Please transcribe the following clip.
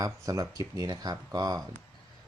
ครับสำหรับคลิปนี้นะครับก็